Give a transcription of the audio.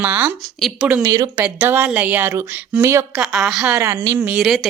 ఇప్పుడు మీరు పెద్దవాళ్ళయ్యారు. మీ యొక్క ఆహారాన్ని మీరే.